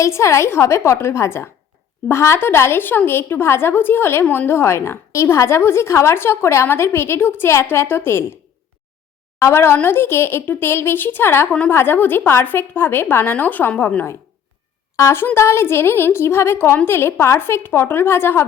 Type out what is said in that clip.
তেল ছাড়াই হবে পটল ভাজা। ভাত ও ডালের সঙ্গে একটু ভাজাভুজি হলে মন্দ হয় না। এই ভাজাভুজি খাওয়ার চক্করে আমাদের পেটে ঢুকছে এত এত তেল। আবার অন্যদিকে একটু তেল বেশি ছাড়া কোনো ভাজাভুজি পারফেক্টভাবে বানানোও সম্ভব নয়। আসুন তাহলে জেনে নিন কিভাবে কম তেলে পারফেক্ট পটল ভাজা হবে।